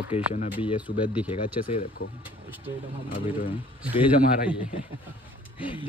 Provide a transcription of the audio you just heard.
Location अभी ये सुबह दिखेगा अच्छे से, देखो अभी तो स्टेज हमारा ये।